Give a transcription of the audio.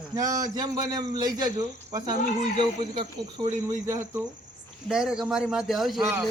ત્યાં જેમ બને એમ લઈ જાજો. પાછા અમે હુઈ જવું પછી કાંઈક કોક છોડીને વહી જાય તો ડાયરેક્ટ અમારી માથે આવશે એટલે.